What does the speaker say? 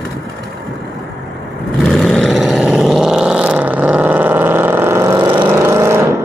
(no speech)